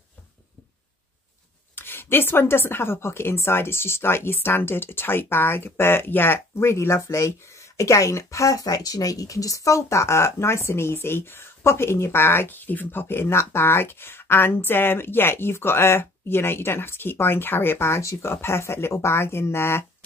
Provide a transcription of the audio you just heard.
This one doesn't have a pocket inside. It's just like your standard tote bag, but yeah, really lovely. Again, perfect. You know, you can just fold that up nice and easy, pop it in your bag. You can even pop it in that bag. And yeah, you've got a, you know, you don't have to keep buying carrier bags. You've got a perfect little bag in there.